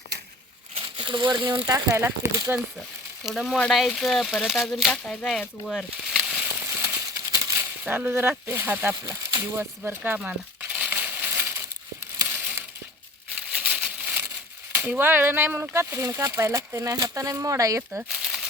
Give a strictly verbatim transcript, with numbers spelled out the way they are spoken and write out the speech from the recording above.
तिकडं वर नेऊन टाकायला लागते ती कणसं. थोडं मोडायचं, परत अजून टाकायचं जायचं वर. चालूच राहतोय हात आपला दिवसभर कामाला. हे वाळलं नाही म्हणून कात्रीनं कापायला लागते, नाही हाताने मोडा येतं.